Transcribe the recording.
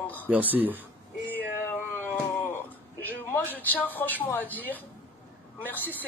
Merci. Et moi, je tiens franchement à dire merci.